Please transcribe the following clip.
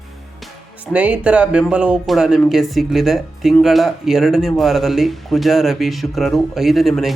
ಸ್ನೇಹಿತರ ಬೆಂಬಲವೂ ಕೂಡ ನಿಮಗೆ ಸಿಗಲಿದೆ. ತಿಂಗಳ ಎರಡನೇ ವಾರದಲ್ಲಿ ಕುಜ, ರವಿ, ಶುಕ್ರರು ಐದನೇ ಮನೆಗೆ.